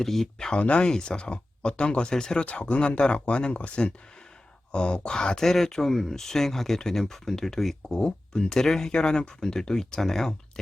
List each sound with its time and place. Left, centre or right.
0.0 s speech: centre
0.3 s speech: centre
0.6 s speech: left; by 10.3 s centre